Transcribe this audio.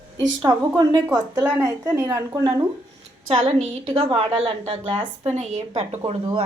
ఈ స్టవ్ కొన్ని కొత్తలోనైతే నేను అనుకున్నాను చాలా నీట్గా వాడాలంట, గ్లాస్ పైన ఏం పెట్టకూడదు.